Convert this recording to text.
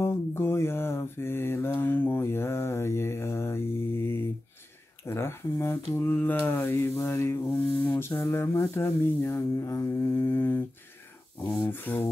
Goggo yaafee lan mo yaaye ayi. Rahmatullahi Bari Ummu Salamata miñan an. On fow.